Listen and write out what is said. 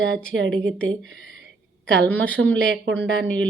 దాచి అడిగితే కల్మషం లేకుండా.